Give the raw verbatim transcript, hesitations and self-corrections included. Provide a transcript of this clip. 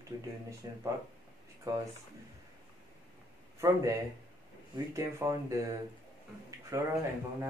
To the national park because from there we can find the flora and fauna.